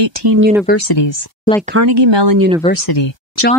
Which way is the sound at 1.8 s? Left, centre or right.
Right.